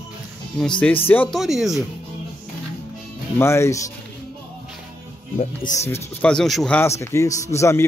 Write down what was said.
Não sei se autoriza, mas fazer um churrasco aqui, os amigos.